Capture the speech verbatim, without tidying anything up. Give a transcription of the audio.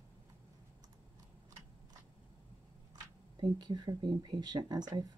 Thank you for being patient as I